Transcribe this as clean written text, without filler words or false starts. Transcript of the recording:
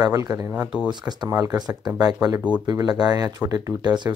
Travel करें ना तो इसका इस्तेमाल कर सकते हैं। बैक वाले डोर पे भी लगाए हैं, छोटे ट्विटर से।